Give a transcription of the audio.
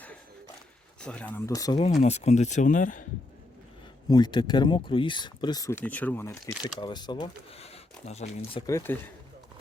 Заглянемо до салону. У нас кондиціонер, мультикермо, круїз присутній. Червоний такий цікавий салон. На жаль, він закритий.